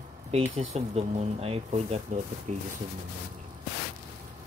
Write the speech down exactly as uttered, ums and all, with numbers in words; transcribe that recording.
Phases of the moon. I forgot what the phases of the moon is.